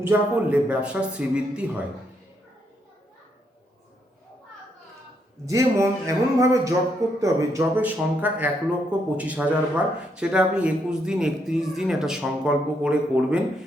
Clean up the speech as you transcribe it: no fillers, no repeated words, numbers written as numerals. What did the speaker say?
পূজা করলে ব্যবসার শ্রীবৃদ্ধি হয়। যে মন এমনভাবে জপ করতে হবে, জপের সংখ্যা 1,25,000 বার। সেটা আপনি 21 দিন 31 দিন একটা সংকল্প করে করবেন।